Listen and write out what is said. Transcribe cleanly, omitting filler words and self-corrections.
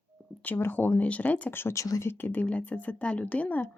Чи верховний жрець, якщо чоловіки дивляться, це та людина,